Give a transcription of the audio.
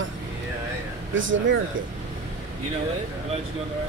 This is America. You know what?